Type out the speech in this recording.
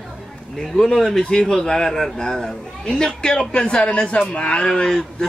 Ninguno de mis hijos va a agarrar nada, güey. Y no quiero pensar en esa madre, güey.